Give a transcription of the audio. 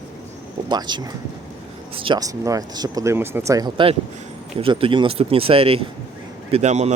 Побачимо. З часом давайте ще подивимось на цей готель. І вже тоді в наступній серії підемо на.